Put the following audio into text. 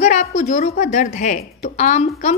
अगर आपको जोड़ों का दर्द है तो आम कम।